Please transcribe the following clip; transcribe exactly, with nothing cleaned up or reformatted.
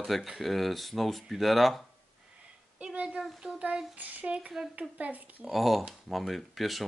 E, Snow Speedera. I będą tutaj trzy krotuperki. O, mamy pierwszą.